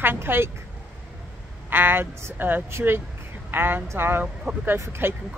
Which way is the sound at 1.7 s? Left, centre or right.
Right.